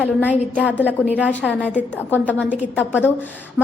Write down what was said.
ఉన్నాయి. విద్యార్థులకు నిరాశ అనేది కొంతమందికి తప్పదు.